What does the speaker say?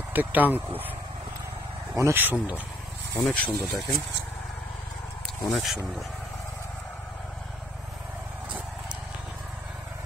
প্রত্যেকটা আঙ্কুর অনেক সুন্দর, অনেক সুন্দর, দেখেন অনেক সুন্দর।